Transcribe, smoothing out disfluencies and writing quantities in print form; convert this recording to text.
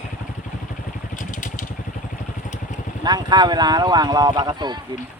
นั่งฆ่าเวลาระหว่างรอปลากระสูบกิน